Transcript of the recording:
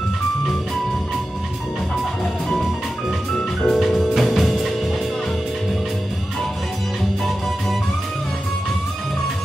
(no speech)